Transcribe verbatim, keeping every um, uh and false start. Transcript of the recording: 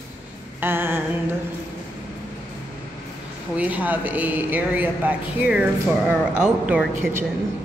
And we have a area back here for our outdoor kitchen.